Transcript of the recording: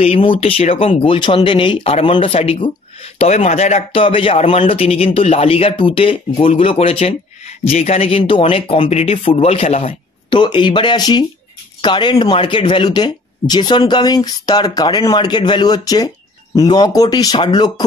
এই মুহূর্তে সেরকম গোল ছন্দে নেই আরমান্ডো সাডিকু। তবে মাথায় রাখতে হবে যে আরমান্ডো তিনি কিন্তু লা লিগা 2-তে গোলগুলো করেছেন, যেখানে কিন্তু অনেক কম্পিটিটিভ ফুটবল খেলা হয়। তো এইবারে আসি কারেন্ট মার্কেট ভ্যালুতে। জেসন কামিংস তার current market value হচ্ছে 9 কোটি 60 লক্ষ।